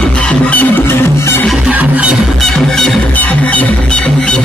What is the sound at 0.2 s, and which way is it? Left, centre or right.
Music, centre.